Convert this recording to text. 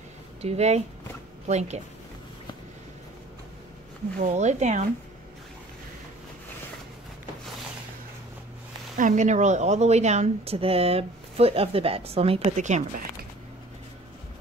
Duvet, blanket. Roll it down. I'm going to roll it all the way down to the foot of the bed. So let me put the camera back.